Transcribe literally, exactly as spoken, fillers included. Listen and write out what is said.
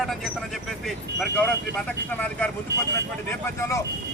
చేస్తానని చెప్పేసి మరి గౌరవ శ్రీ మందకృష్ణ మాదిగ గారు ముందుకు వచ్చినటువంటి నేపథ్యంలో.